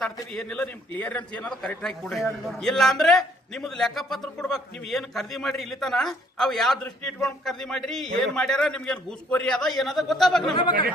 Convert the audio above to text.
ಮಾತಾಡ್ತೀರಿ ಏನಿಲ್ಲ, ನಿಮ್ ಕ್ಲಿಯರೆನ್ಸ್ ಏನಾದ್ರು ಕರೆಕ್ಟ್ ಆಗಿ ಕೊಡ್ರಿ. ಇಲ್ಲ ಅಂದ್ರೆ ನಿಮ್ದು ಲೆಕ್ಕಪತ್ರ ಕೊಡ್ಬೇಕು. ನೀವು ಏನ್ ಖರೀದಿ ಮಾಡ್ರಿ ಇಲ್ಲಿ ತನ, ಅವು ಯಾವ ದೃಷ್ಟಿ ಇಟ್ಕೊಂಡು ಖರೀದಿ ಮಾಡ್ರಿ, ಏನ್ ಮಾಡ್ಯಾರ, ನಿಮ್ಗೇನ್ ಗೂಸ್ಕೋರಿ ಅದ ಏನದ ಗೊತ್ತಾಗ್ಬೇಕು ನಮ್ಗೆ.